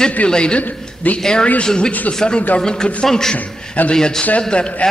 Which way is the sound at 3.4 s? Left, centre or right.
Left.